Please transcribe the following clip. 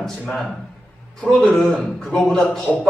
않지만 프로들은 그거보다 더